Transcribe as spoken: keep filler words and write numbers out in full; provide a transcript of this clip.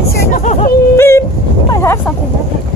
Beep! I have something.